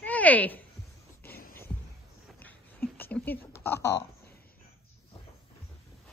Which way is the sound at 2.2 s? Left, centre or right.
Centre.